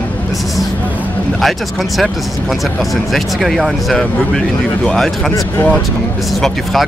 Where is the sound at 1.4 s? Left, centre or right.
Centre.